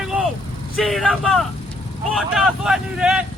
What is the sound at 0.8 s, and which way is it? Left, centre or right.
Speech, centre.